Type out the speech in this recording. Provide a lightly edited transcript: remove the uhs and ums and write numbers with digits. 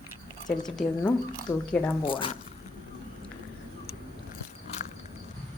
ചെടിച്ചട്ടിയിൽ നിന്നും തൂക്കിയിടാൻ പോവുകയാണ്.